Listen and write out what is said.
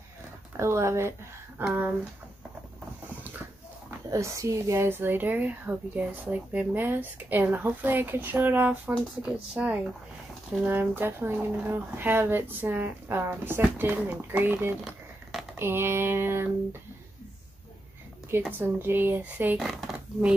I love it. I'll see you guys later. Hope you guys like my mask, and hopefully I can show it off once it gets signed. And I'm definitely gonna go have it scented and graded and get some JSA.